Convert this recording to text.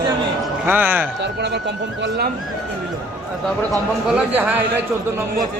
হ্যাঁ হ্যাঁ। তারপর আবার কনফার্ম করলাম, যে হ্যাঁ, এটাই 14 নম্বর।